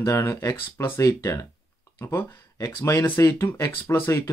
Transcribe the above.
എന്താണ്? X plus 8 ആണ്. അപ്പോൾ എക്സ് മൈനസ് എയ്റ്റും എക്സ് പ്ലസ് എയ്റ്റും.